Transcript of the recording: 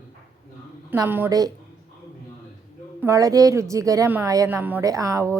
നമ്മുടെ വളരെ രുചികരമായ നമ്മുടെ ആവോലി.